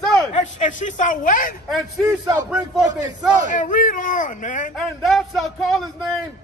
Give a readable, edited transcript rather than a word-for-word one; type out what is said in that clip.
Son. And she shall what? And she shall bring forth a son. And read on, man. And thou shalt call his name.